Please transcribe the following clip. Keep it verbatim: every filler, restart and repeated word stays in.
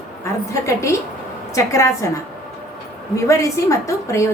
ಅರ್ಧಕಟಿ ಚಕ್ರಾಸನ ವಿವರಿಸಿ ಮತ್ತು ಪ್ರಯೋಜನ.